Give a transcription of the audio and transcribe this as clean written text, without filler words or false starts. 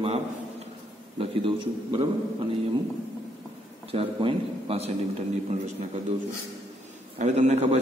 માપ લખી દઉં છું, બરાબર? અને અમુક 4.5 સેન્ટીમીટરની પણ રચના કરી દઉં છું. હવે તમને ખબર.